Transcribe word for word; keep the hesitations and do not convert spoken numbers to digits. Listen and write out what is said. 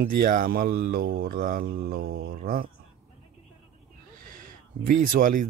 Andiamo allora, allora. Visualizziamo.